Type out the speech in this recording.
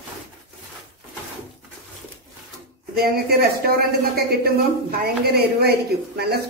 ഇത് ഞങ്ങൾക്ക് റെസ്റ്റോറൻറ്റിൽ നിന്നൊക്കെ കിട്ടുമ്പം ഭയങ്കര എരിവായിരിക്കും, നല്ല.